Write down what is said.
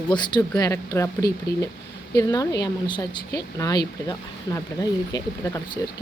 Worst character அப்படி இப்படின்னு. இருந்தாலும் என் மனசாட்சிக்கு நான் இப்படி தான் இருக்கேன், இப்படி தான் கடைசி வரைக்கும்.